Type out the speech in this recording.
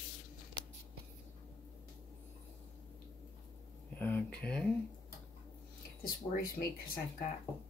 Okay. This worries me because I've got